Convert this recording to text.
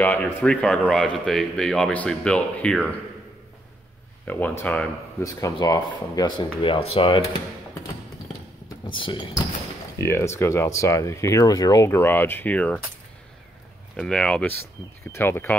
Got your 3-car garage that they obviously built here at one time. This comes off, I'm guessing, to the outside. Let's see. Yeah, this goes outside. Here was your old garage here. And now this, you can tell the